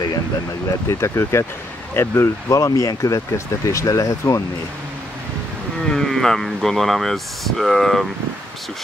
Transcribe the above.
Idegenben megvertétek őket. Ebből valamilyen következtetést le lehet vonni? Nem gondolnám, hogy ez.